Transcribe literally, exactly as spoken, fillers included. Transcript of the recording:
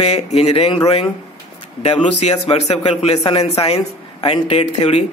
Engineering drawing, W C S workshop calculation and science and trade theory.